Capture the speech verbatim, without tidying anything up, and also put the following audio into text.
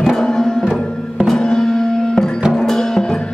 (no speech)